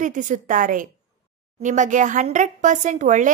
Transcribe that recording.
ಪ್ರೀತಿಸುತ್ತಾರೆ. ನಿಮಗೆ 100% ಒಳ್ಳೆಯ.